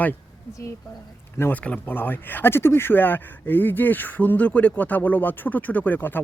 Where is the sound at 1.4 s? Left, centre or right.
Left.